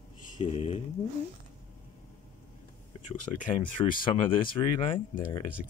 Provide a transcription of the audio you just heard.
Here, which also came through some of this relay. There it is.